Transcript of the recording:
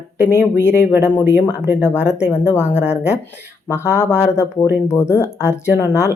மட்டுமே உயிரை விட முடியும் அப்படின்ற வரத்தை வந்து வாங்குறாருங்க. மகாபாரத போரின் போது அர்ஜுனனால்.